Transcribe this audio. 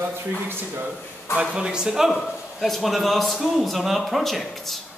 About 3 weeks ago, my colleague said, oh, that's one of our schools on our project.